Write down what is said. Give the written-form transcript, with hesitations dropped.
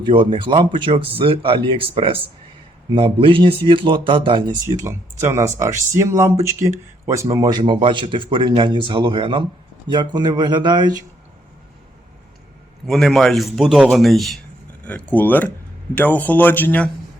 Діодних лампочок з AliExpress на ближнє світло та дальнє світло. Це у нас аж 7 лампочки. Ось ми можемо бачити в порівнянні з галогеном, як вони виглядають. Вони мають вбудований кулер для охолодження.